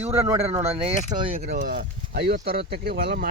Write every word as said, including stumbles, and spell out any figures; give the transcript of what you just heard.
ಇವ್ರ ನೋಡ್ರಿ ನೋಡೋಣ, ಎಷ್ಟು ಎಕರೆ, ಐವತ್ತು ಅರವತ್ತು ಎಕರೆ ಹೊಲ.